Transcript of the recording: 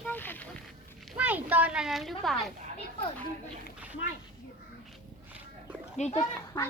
ไม่ตอนนั้นหรือเปล่า ไปเปิดดู ไม่ เดี๋ยวจะพา